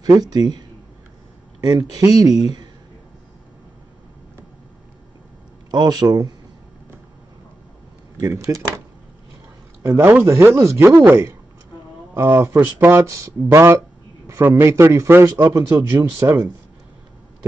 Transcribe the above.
50. And Katie also getting 50. And that was the hitless giveaway for spots bought from May 31st up until June 7th.